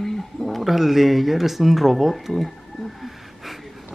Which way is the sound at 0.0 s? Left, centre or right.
Centre.